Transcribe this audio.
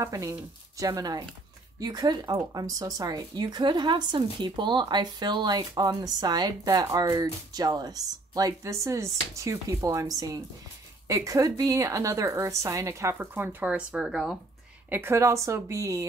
Happening, Gemini. You could, oh, I'm so sorry. You could have some people, I feel like, on the side that are jealous. Like, this is two people I'm seeing. It could be another earth sign, a Capricorn, Taurus, Virgo. It could also be